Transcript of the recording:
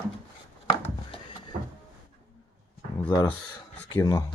Зараз скину.